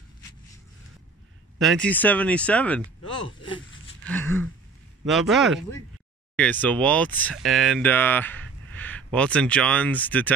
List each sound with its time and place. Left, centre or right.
1.6 s speech: centre
3.3 s speech: centre